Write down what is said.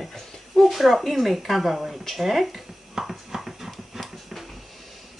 Ukroimy kawałeczek.